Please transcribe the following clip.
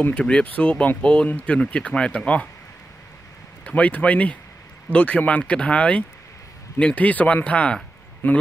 ជម្រាបសួរបងប្អូនជនជាតិខ្មែរទាំងអស់ថ្មីថ្មីនេះដូចខ្ញុំបានគិតហើយនាងធីសវណ្ណថា។